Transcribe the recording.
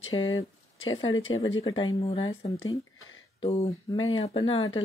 6, 6:30 बजे का टाइम हो रहा है समथिंग। तो मैं यहाँ पर ना आटा।